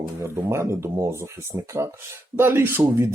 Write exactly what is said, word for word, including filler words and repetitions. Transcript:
До мене, до мого захисника. Далі йшов від.